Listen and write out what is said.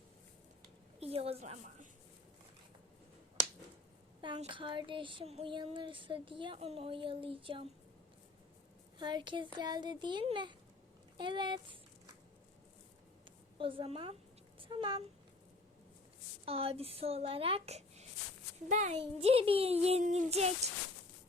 İyi o zaman. Ben kardeşim uyanırsa diye onu oyalayacağım. Herkes geldi değil mi? Evet. O zaman tamam. Abisi olarak bence bir yenilecek.